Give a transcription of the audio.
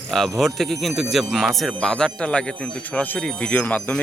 ভোর থেকে কিন্তু যে মাছের বাজারটা লাগে কিন্তু সরাসরি ভিডিওর মাধ্যমে।